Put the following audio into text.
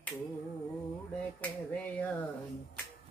കൂടെ കരയാൻ.